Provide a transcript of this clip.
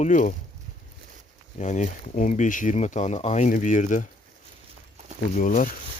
Oluyor. Yani 15-20 tane aynı bir yerde oluyorlar.